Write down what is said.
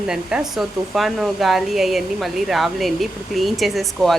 So తుఫాను గాలి అవన్నీ మళ్ళీ రావులేండి. ఇప్పుడు క్లీన్ చేసేసుకోవాలి.